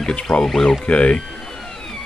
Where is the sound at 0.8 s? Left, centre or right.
Left.